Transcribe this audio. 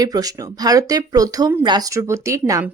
প্রশ্ন, ভারতের প্রথম রাষ্ট্রপতির নাম?